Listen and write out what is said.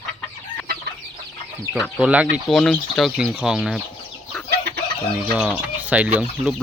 ก็ตัวรักอีกตัวหนึ่งเจ้าคิงคองนะครับ ตัวนี้ก็ใส่เหลืองรูป